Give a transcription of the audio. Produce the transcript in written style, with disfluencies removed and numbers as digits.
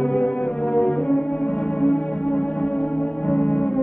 (no speech)